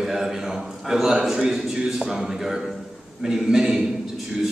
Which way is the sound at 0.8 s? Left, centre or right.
Centre.